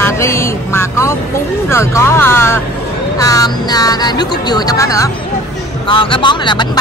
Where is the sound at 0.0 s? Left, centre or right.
Centre.